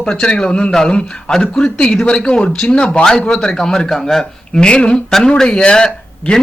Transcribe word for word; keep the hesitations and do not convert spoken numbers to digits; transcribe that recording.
பிரச்சனைகள் வந்திருந்தாலும் அது குறித்து இதுவரைக்கும் ஒரு சின்ன வாய் கூட திறக்காம இருக்காங்க. மேலும் தன்னுடைய.